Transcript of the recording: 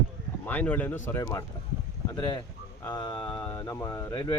ಮಾಯನಹೊಳೆಯನ್ನು survey ಮಾಡ್ತಾರೆ. ಅಂದರೆ ನಮ್ಮ ರೈಲ್ವೆ.